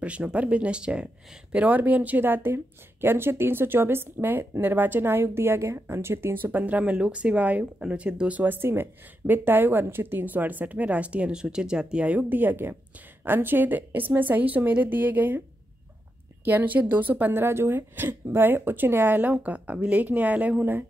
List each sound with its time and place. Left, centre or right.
0.0 s speech: centre
16.4 s speech: right